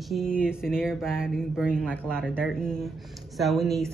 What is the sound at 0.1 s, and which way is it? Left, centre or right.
A woman's voice, centre.